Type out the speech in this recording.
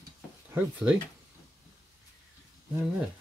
Hopefully, down there.